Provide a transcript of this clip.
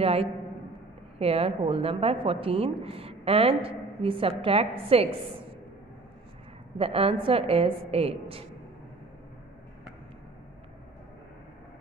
Write here whole number 14 and we subtract 6. The answer is 8.